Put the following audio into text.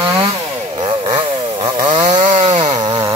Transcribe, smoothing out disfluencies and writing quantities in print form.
(no speech)